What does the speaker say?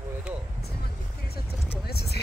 보여도 하지만 리필샷 좀 보내주세요.